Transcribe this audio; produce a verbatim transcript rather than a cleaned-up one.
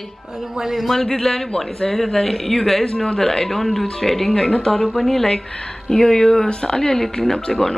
अनि मैले मैले दिदीलाई पनि भनिसकेको थिएँ त, you guys know that I don't do threading, होइन? तर पनि लाइक यो यो अलिअलि क्लिनअप चाहिँ गर्नु।